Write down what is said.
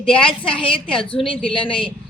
द्यायचं आहे ते अजूनही दिलं नाही.